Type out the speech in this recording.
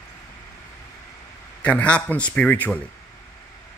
Can happen spiritually.